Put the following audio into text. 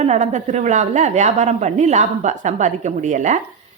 நடந்த திருவிழாவில் வியாபாரம் பண்ணி லாபம் சம்பாதிக்க முடியலை.